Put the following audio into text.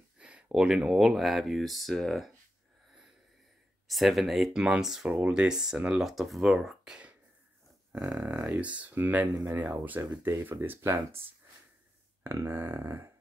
All in all, I have used 7-8 months for all this and a lot of work. I use many, many hours every day for these plants, and.